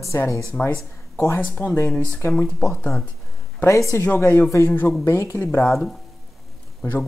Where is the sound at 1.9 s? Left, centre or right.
Centre.